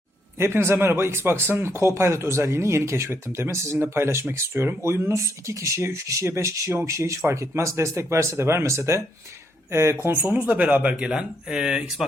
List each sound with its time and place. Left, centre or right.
0.3 s speech: right
10.3 s speech: right